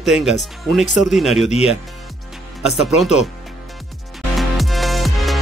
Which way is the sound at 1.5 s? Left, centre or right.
Centre.